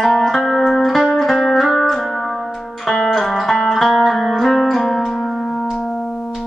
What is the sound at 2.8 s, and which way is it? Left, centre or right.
Music, centre.